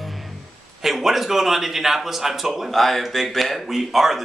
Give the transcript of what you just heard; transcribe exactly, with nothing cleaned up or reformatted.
Hey, what is going on, Indianapolis? I'm Tolan. I am Big Ben. We are the